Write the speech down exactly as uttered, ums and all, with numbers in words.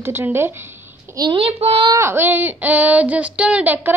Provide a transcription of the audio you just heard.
എടുത്തിട്ടുണ്ട്. ഇനിയിപ്പോൾ ജസ്റ്റ് ഒന്ന് ഡെക്കറേറ്റ്.